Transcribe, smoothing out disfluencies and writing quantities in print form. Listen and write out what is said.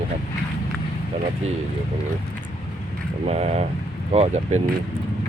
ครับ เจ้าหน้าที่อยู่ตรงนี้ มาก็จะเป็น